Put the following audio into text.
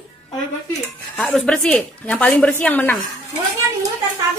Harus bersih. Harus bersih. Yang paling bersih yang menang. Mulutnya di mulut harus habis.